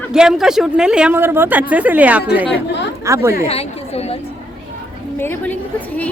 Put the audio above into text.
Game का shoot नहीं लिया, मगर बहुत अच्छे से लिया आपने। आप बोलिए। Thank you so much. मेरे बोलेंगे कुछ है।